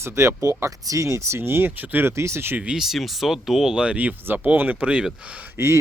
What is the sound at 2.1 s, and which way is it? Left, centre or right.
Speech, right.